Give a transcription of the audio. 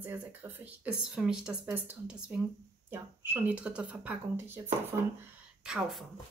Sehr, sehr griffig. Ist für mich das Beste und deswegen ja schon die dritte Verpackung, die ich jetzt davon kaufe.